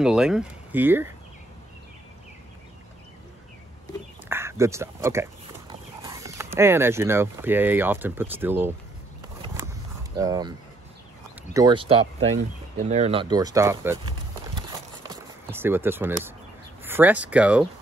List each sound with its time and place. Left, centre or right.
0.0 s speech: centre
4.3 s speech: centre
10.1 s speech: centre
11.5 s speech: centre